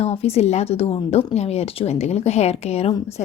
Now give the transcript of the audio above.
Office ഇല്ലാത്തത് കൊണ്ടും ഞാൻ വിചാരിച്ചു എന്തെങ്കിലുമൊക്കെ ഹെയർ കെയറും.